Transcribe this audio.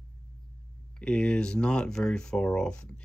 is not very far off.